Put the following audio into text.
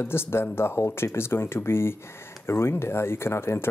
This, then the whole trip is going to be ruined. You cannot enter.